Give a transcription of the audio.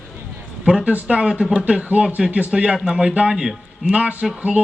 Протиставити проти хлопців, які стоять на Майдані, наших хлопців.